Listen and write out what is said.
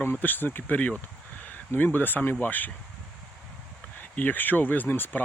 Травматичний період. Ну, він буде самий важчий. І якщо ви з ним справитеся,